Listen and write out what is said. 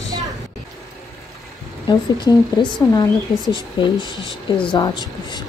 Eu fiquei impressionada com esses peixes exóticos.